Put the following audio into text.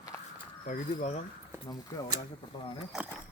പകുതി ഭാഗം നമുക്ക് അവകാശപ്പെട്ടതാണ്.